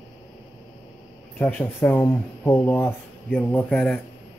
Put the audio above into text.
Protection film pulled off, get a look at it.